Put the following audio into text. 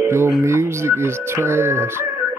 Your music is trash.